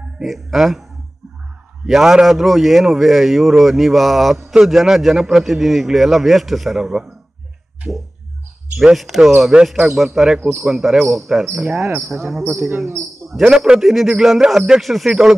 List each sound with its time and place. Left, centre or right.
0.2 s a man's voice: centre
1.9 s a man's voice: centre
12.7 s speech: right
13.4 s a man's voice: centre